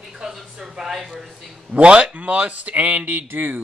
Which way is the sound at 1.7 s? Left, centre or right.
Right.